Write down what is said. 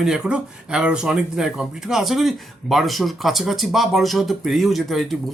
এখনও, 1100 অনেক দিন আগে কমপ্লিট হয়। আশা করি 1200-র কাছাকাছি বা 1200 হয়তো পেরিয়েও যেতে হয়, এটি।